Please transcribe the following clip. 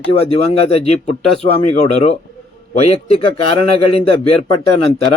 ಸಚಿವ ದಿವಂಗತ ಜಿ. ಪುಟ್ಟಸ್ವಾಮಿಗೌಡರು ವೈಯಕ್ತಿಕ ಕಾರಣಗಳಿಂದ ಬೇರ್ಪಟ್ಟ ನಂತರ.